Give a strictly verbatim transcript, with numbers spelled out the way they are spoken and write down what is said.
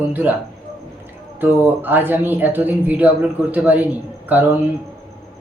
বন্ধুরা, তো আজ আমি এতদিন ভিডিও আপলোড করতে পারিনি, কারণ।